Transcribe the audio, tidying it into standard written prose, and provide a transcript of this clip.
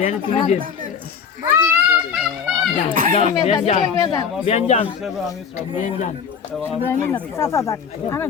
তুলি দিয়ে যান, যান, যান, যান, যান, যান। চাচা।